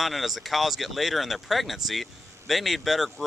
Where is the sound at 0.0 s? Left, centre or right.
Centre.